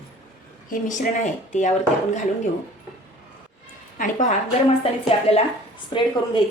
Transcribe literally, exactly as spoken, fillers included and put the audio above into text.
हे मिश्रण आहे ते यावरती आपण घालून घेऊ. आणि पहा, गरम असतानाच हे आपल्याला स्प्रेड करून घ्यायचं.